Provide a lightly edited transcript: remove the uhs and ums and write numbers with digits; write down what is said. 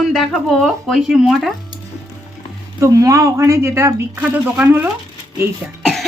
দেখাবো কই সে মোয়াটা। তো মোয়া ওখানে যেটা বিখ্যাত দোকান হলো এইটা।